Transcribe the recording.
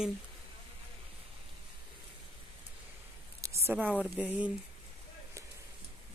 47.